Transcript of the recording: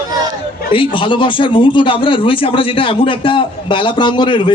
এই ভালোবাসার মুহূর্তটা আমরা রয়েছে, আমরা যেটা এমন একটা মেলা প্রাঙ্গণে রয়েছে।